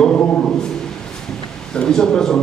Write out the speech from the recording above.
Dos rubros. Servicios personales.